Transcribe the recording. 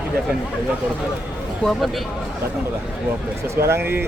Dia akan dia akan Buku apa? Datang lah buku apa. So sekarang ni.